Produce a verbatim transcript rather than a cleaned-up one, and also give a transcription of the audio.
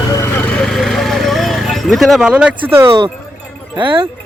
মিথিলা, ভালো লাগছে তো? হ্যাঁ।